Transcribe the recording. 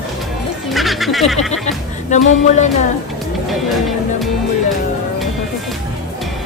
Namumula na. Ayan, namumula.